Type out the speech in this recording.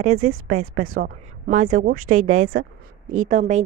Espécies, pessoal. Mas eu gostei dessa e também.